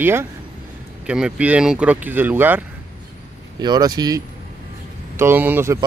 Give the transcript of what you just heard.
Que me piden un croquis del lugar y ahora sí todo el mundo se